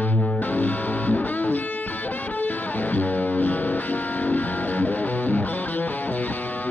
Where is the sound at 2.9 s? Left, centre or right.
Left.